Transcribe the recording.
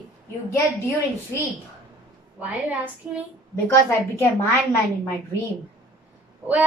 you get during sleep? Why are you asking me? Because I became Iron Man in my dream. Well,